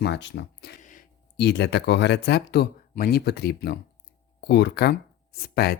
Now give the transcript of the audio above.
Смачно. І для такого рецепту мені потрібно курка, спеції.